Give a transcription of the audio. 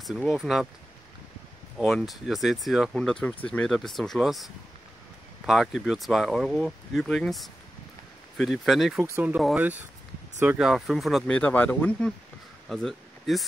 18 Uhr offen habt. Und ihr seht hier 150 Meter bis zum Schloss. Parkgebühr 2 Euro. Übrigens, für die Pfennigfuchse unter euch, circa 500 Meter weiter unten. Also ist